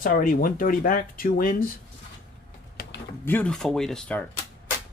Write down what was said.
Already 130 back, 2 wins. Beautiful way to start.